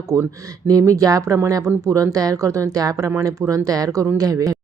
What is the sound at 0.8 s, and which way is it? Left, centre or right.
Speech, right.